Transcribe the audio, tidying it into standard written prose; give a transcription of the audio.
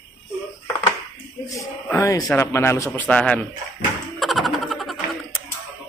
Ay, sarap manalo sa pustahan.